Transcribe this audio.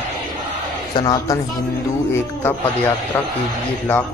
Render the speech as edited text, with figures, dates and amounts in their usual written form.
सनातन हिंदू एकता पदयात्रा के लिए लाखों।